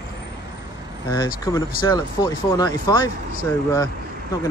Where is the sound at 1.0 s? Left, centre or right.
Centre.